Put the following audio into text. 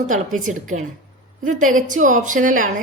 തിളപ്പിച്ചെടുക്കുകയാണ്. ഇത് തികച്ചും ഓപ്ഷണലാണ്.